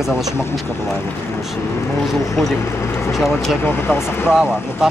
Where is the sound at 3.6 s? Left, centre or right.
Left.